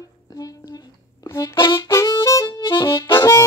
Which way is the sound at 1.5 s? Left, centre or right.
Left.